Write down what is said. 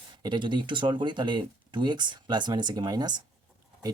এটা যদি একটু সলভ করি, তাহলে two x plus মাইনাসে কি মাইনাস।